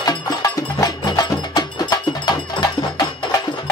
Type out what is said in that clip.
(no speech)